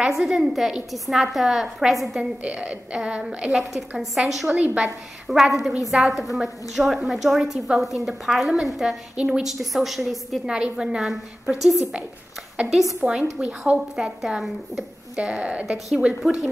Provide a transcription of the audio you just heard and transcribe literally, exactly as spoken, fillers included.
President, uh, it is not a president uh, um, elected consensually, but rather the result of a major- majority vote in the parliament uh, in which the socialists did not even um, participate. At this point, we hope that, um, the, the, that he will put himself